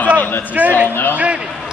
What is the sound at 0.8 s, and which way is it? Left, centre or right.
Speech, left.